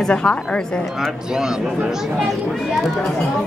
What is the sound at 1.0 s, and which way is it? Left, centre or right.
Speech, centre.